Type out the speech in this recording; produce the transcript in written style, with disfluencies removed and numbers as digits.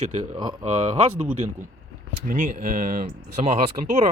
Газ до будинку, мені сама газконтора.